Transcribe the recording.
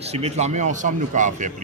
Si met lame ansam, nou kapav fer pli.